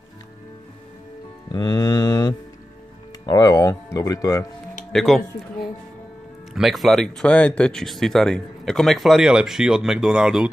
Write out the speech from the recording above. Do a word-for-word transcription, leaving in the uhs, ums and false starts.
Mm, ale jo, dobrý to je. Jako McFlurry, co je, to je čistý tady. Jako McFlurry je lepší od McDonaldu.